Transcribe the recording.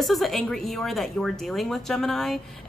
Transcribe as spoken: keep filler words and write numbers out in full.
This is an angry Eeyore that you're dealing with, Gemini.